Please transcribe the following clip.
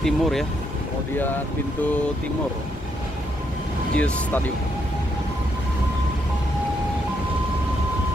Timur ya, kemudian pintu timur JIS Stadium.